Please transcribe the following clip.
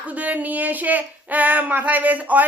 নিয়ে এসে মাথায় বেশ অয়েল।